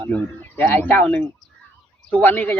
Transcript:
แต่ไอ้เจ้าหนึ่ง ทุกวันนี้ก็